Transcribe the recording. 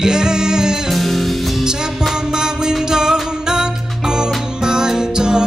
Yeah, tap on my window, knock on my door.